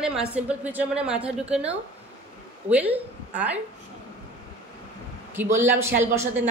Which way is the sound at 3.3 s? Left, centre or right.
Centre.